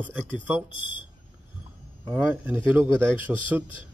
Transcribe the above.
Active faults. Alright, and if you look at the actual soot,